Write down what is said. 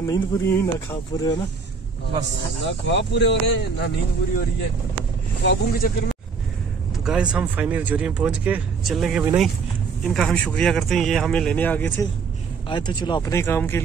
नींद पूरी हुई ना ख्वाब पूरे हो ना, बस ना ख्वाब पूरे हो रहे हैं ना नींद पूरी हो रही है, ख्वाबों के चक्कर में। तो गाइस हम फाइनल रजौरी में पहुंच के चलने के भी नहीं, इनका हम शुक्रिया करते हैं, ये हमें लेने आ गए थे। आए तो चलो अपने काम के।